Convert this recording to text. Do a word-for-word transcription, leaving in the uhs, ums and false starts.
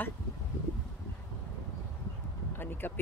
อันนี้ก็